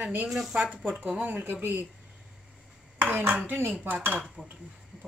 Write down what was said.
நீங்களும் பார்த்து போட்டுக்கோங்க, உங்களுக்கு எப்படி வேணும்ன்ட்டு நீங்கள் பார்த்து அது போட்டுக்கோங்க. இப்போ.